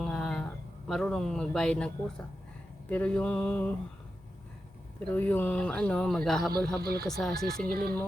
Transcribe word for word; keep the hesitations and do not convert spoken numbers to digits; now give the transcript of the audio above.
Mga marunong magbayad ng kusa. Pero yung pero yung ano, maghahabol-habol ka sa sisingilin mo.